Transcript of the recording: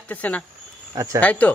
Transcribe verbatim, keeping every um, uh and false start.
লাগতেছে না। আচ্ছা। তাই তো।